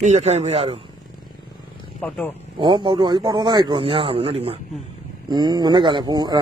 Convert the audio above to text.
မင်းရခိုင်မရတော့ ပေါက်တော့ ဩပေါက်တော့ပေါက်တော့သားတော်များမယ်နော်ဒီမှာ။မနေ့ကလည်းဖုန်းအဲ့